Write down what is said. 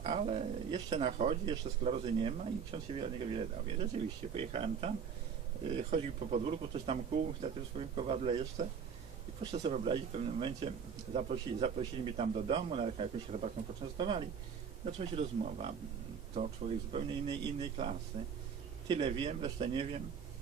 Ale jeszcze nachodzi, jeszcze sklerozy nie ma i ksiądz się od niego wiele dowie. Rzeczywiście, pojechałem tam, chodził po podwórku, coś tam kół na tym swoim kowadle jeszcze. I proszę sobie wyobrazić, w pewnym momencie zaprosili mnie tam do domu, nawet jakąś herbatką poczęstowali. Zaczęła się rozmowa. To człowiek zupełnie innej klasy. Tyle wiem, resztę nie wiem.